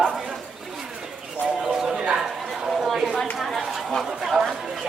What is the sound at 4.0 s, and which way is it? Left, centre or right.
Chatter, centre.